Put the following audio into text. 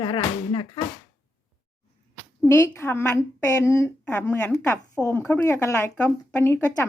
อะไรนะคะ นี่ค่ะมันเป็นเหมือนกับโฟมเขาเรียกอะไรก็ปนิดก็จำ